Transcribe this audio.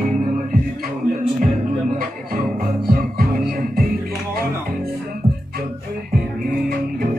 Na malilito, lalo-lalo na ikaw at ako. Nandito sa gabi ngayong.